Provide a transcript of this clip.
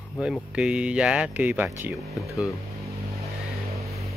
Với một cây giá cây vài triệu bình thường.